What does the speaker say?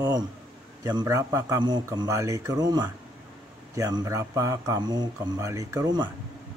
Home? Jam berapa kamu kembali ke rumah? Jam berapa kamu kembali ke rumah?